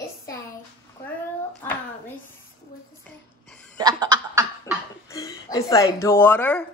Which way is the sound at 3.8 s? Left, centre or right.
Centre.